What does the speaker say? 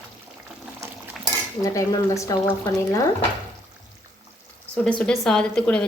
இந்த டைம் நம்ம stove off பண்ணிடலாம். சுட சுட சாதத்து கூட.